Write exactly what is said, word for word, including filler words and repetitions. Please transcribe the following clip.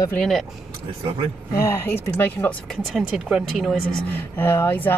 Lovely, isn't it? It's lovely. Yeah, he's been making lots of contented, grunty noises. Uh, he's